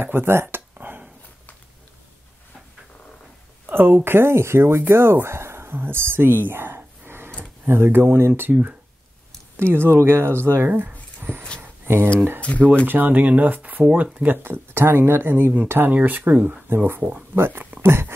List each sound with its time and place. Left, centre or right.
0.0 s speech: right
0.7 s a sound: right
3.6 s speech: right
9.6 s speech: right
10.7 s a sound: right
12.4 s speech: left
12.8 s speech: right
16.6 s speech: right
17.8 s a sound: right